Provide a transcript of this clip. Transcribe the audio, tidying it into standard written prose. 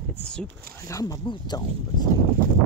It's super. I got my boots on, but still.